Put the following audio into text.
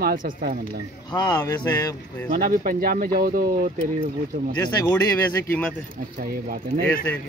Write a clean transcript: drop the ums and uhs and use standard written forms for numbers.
माल सस्ता है मतलब। हाँ वैसे वरना अभी पंजाब में जाओ तो तेरी पूछो मतलब। जैसे घोड़ी है वैसे कीमत है। अच्छा ये बात है। नहीं। ऐसे।